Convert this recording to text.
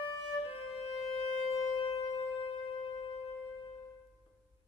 (no speech)